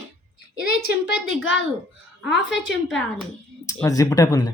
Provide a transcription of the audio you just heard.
ఇది చింపేది కాదు, ఆఫే చింపేయాలి. అది జిప్ టైప్ ఉంది.